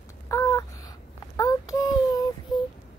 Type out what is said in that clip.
Okay, Evie.